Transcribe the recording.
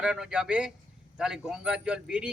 যাবে, তাহলে গঙ্গার জল বেরিয়ে।